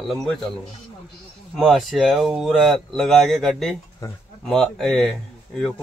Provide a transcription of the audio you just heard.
लंबो ही चलूंगा। मासी आया, पूरा लगा के गाड़ी। हाँ। यो।